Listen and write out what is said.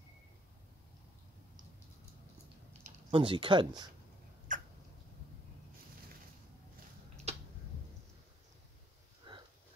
Und sie können's.